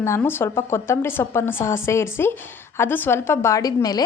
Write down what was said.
ನಾನು ಸ್ವಲ್ಪ ಕೊತ್ತಂಬರಿ ಸೊಪ್ಪನ್ನು ಸಹ ಸೇರಿಸಿ ಅದು ಸ್ವಲ್ಪ ಬಾಡಿದ ಮೇಲೆ.